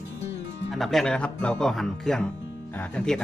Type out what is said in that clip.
อันดับแรกเลยนะครับ เราก็หั่นเครื่องเทศ